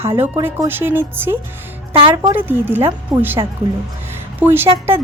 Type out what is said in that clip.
ভালো করে কষিয়ে নিচ্ছি। তারপরে দিয়ে দিলাম পুঁই শাকগুলো। পুঁই শাকটা।